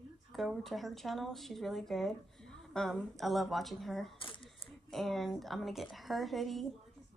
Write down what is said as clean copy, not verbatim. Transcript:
Go over to her channel. She's really good. I love watching her. And I'm gonna get her hoodie.